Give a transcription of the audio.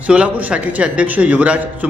सोलापूर शाखेचे अध्यक्ष युवराज.